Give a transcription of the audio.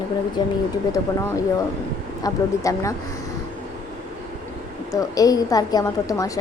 কোনো কিছু আমি ইউটিউবে তো কোনো আপলোড দিতাম না। তো এই পার্কে আমার প্রথম আসা।